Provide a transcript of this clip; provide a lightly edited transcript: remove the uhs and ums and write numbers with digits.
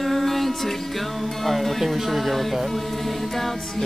Alright, I think we should be good with that.